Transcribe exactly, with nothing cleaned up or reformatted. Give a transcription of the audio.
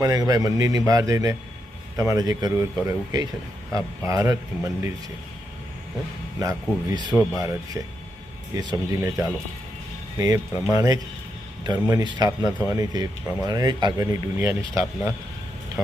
મને કે ભાઈ, મંદિરની બહાર જઈને તમારે જે કરવું એ કરો, એવું કહે છે ને. આ ભારત મંદિર છે, હં? ને આખું વિશ્વ ભારત છે, એ સમજીને ચાલો. ને એ પ્રમાણે જ ધર્મની સ્થાપના થવાની છે, એ પ્રમાણે જ આગળની દુનિયાની સ્થાપના.